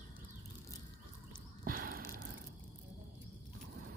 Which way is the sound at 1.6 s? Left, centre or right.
Right.